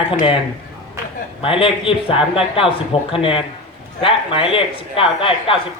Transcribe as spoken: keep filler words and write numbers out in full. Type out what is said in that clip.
คะแนน หมายเลข ยี่สิบสาม ได้ เก้าสิบหก คะแนน และหมายเลข สิบเก้า ได้ เก้าสิบ